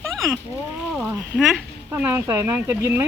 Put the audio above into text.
โอ้ นะ ถ้านางใส่นางจะบินไหม